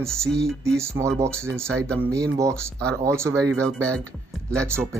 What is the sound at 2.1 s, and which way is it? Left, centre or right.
Speech, centre.